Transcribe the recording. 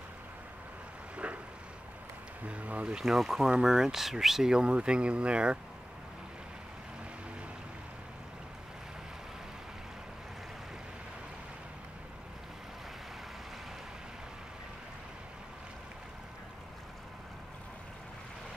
No, there's no cormorants or seal moving in there.